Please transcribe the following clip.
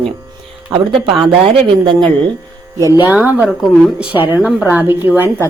അവിടുത്തെ പാദാരവിന്ദങ്ങൾ എല്ലാവർക്കും ശരണം പ്രാപിക്കുവാൻ.